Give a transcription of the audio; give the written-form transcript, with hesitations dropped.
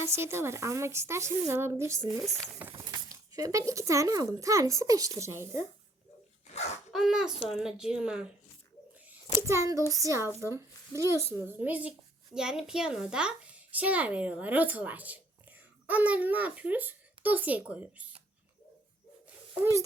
Kırtasiyede var. Almak isterseniz alabilirsiniz. Şöyle ben iki tane aldım. Tanesi 5 liraydı. Ondan sonra cığıma bir tane dosya aldım. Biliyorsunuz müzik yani piyanoda şeyler veriyorlar, rotalar. Onları ne yapıyoruz? Dosyaya koyuyoruz. O yüzden.